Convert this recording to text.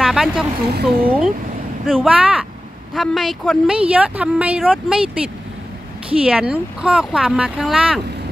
ราบ้านช่องสูงๆหรือว่าทำไมคนไม่เยอะทำไมรถไม่ติด เขียนข้อความมาข้างล่าง